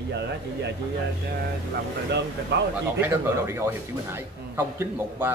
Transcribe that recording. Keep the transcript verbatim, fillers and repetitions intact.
Giờ đó chị giờ chị làm tờ đơn tờ báo. Và còn thấy đối tượng đầu điện thoại thì chị Minh Hải không chín một ba.